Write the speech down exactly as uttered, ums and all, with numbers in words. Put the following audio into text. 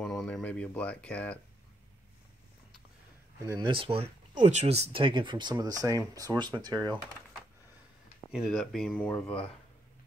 On there, maybe a black cat. And then this one, which was taken from some of the same source material, ended up being more of a